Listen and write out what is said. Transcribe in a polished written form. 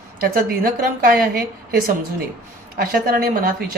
त्याचा दिनक्रम काय आहे हे समजू नये. अशा तऱ्हेने मनात विचार.